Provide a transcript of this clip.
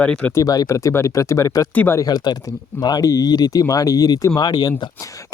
ಬಾರಿ ಪ್ರತಿ ಬಾರಿ ಪ್ರತಿ ಬಾರಿ ಪ್ರತಿ ಬಾರಿ ಪ್ರತಿ ಬಾರಿ ಹೇಳ್ತಾ ಇರ್ತೀನಿ, ಮಾಡಿ ಈ ರೀತಿ ಮಾಡಿ, ಈ ರೀತಿ ಮಾಡಿ ಅಂತ.